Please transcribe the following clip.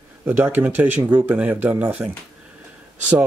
The documentation group, and they have done nothing. So.